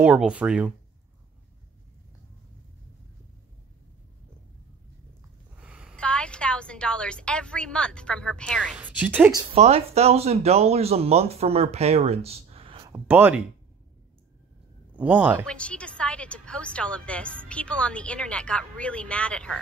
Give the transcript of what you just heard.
Horrible for you. $5,000 every month from her parents. She takes $5,000 a month from her parents. Buddy. Why? But when she decided to post all of this, people on the internet got really mad at her.